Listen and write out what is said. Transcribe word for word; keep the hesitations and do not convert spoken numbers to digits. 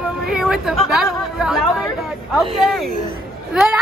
Over here with the medal around Louder? Okay. Then.